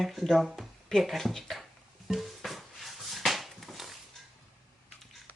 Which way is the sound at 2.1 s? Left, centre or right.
Centre.